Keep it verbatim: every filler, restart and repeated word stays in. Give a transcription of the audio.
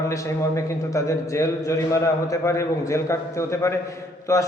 সেই মর্মে কিন্তু তাদের জেল জরিমানা হতে পারে এবং জেল কাটতে হতে পারে। তো।